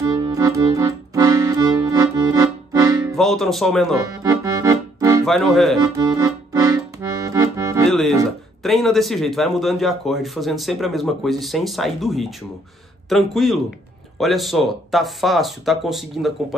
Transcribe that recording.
Volta no Sol menor. Vai no Ré. Beleza. Treina desse jeito, vai mudando de acorde, fazendo sempre a mesma coisa e sem sair do ritmo. Tranquilo? Olha só, tá fácil, tá conseguindo acompanhar.